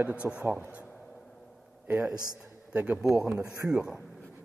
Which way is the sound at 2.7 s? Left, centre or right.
Right.